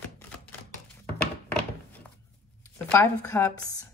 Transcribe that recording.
The Five of Cups.